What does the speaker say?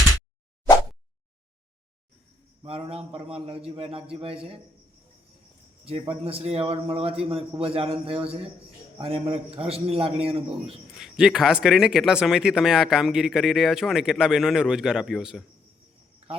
મારું નામ પરમાર લવજીભાઈ નાગજીભાઈ છે. જે પદ્મશ્રી એવોર્ડ મળવાથી મને ખૂબ જ આનંદ થયો છે અને મને હર્ષની લાગણી અનુભવું છું. જી, ખાસ કરીને કેટલા સમયથી તમે આ કામગીરી કરી રહ્યા છો અને કેટલા બહેનોને રોજગાર આપ્યો છે? ખાસ.